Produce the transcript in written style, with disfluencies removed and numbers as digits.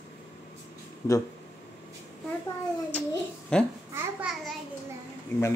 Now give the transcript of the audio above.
जो। Apa lagi? हैं? Apa lagi?